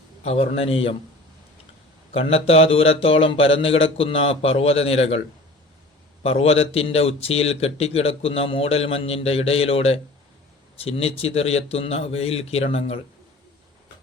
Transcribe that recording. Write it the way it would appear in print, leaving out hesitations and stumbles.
അവർണ്ണനീയം. കണ്ണെത്താ ദൂരത്തോളം പരന്നുകിടക്കുന്ന പർവ്വതനിരകൾ. പർവ്വതത്തിന്റെ ഉച്ചിയിൽ കെട്ടിക്കിടക്കുന്ന മൂടൽമഞ്ഞിന്റെ ഇടയിലൂടെ ചിന്നിച്ചിതറിയെത്തുന്ന വെയിൽ കിരണങ്ങൾ.